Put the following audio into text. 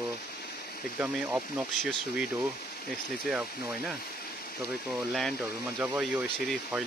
एकदमै अब्नोक्सियस विड हो। यसले चाहिँ आफ्नो, होइन, तपाईँको ल्यान्डहरूमा जब यो यसरी।